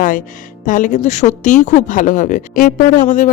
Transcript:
তাহলে কিন্তু সত্যিই খুব ভালো হবে। এরপরে আমাদের।